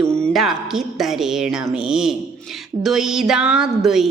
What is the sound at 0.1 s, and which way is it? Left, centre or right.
A woman's voice, centre.